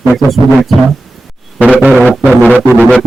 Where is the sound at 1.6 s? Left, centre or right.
Right.